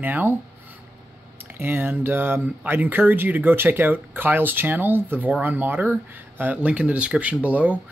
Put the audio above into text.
Now. And I'd encourage you to go check out Kyle's channel, the Voron Modder, link in the description below.